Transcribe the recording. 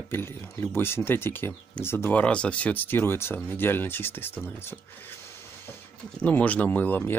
Любой синтетики за два раза все отстирывается, он идеально чистый становится. Ну, можно мылом. Я